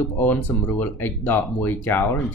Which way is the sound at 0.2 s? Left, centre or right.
Left.